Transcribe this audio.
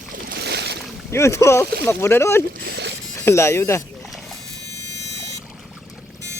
Yun, tumakbo na naman. Layo na.